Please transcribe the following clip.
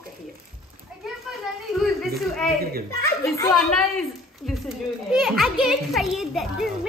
Here. I can't find any. Who is Visu A? Visu Anna is Visu Junior. Here, I get it for you. This.